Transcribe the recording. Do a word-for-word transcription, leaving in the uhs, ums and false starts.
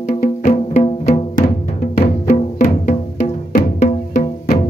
(no speech)